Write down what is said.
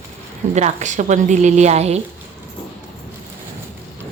द्राक्ष पण दिलेली आहे.